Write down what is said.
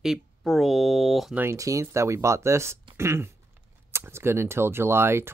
April 19th that we bought this. It's good until July